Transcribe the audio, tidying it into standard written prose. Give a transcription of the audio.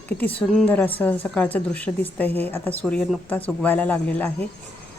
किती सुंदर असं सकाळचं दृश्य दिसतंय हे. आता सूर्य नुकताच उगवायला लागलेला आहे.